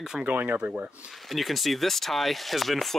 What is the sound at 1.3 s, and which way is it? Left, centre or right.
Speech, centre.